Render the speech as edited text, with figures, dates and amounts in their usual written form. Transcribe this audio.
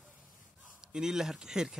In ilaa xeerka.